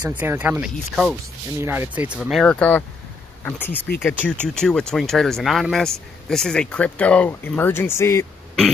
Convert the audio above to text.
Eastern Standard Time on the East Coast in the United States of America. I'm T-Speaker 222 with Swing Traders Anonymous. This is a crypto emergency.